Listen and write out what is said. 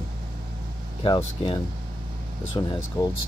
Cow skin. This one has gold.